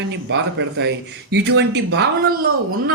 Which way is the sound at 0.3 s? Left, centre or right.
Right.